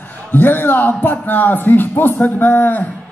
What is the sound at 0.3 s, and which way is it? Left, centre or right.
A man's voice, left.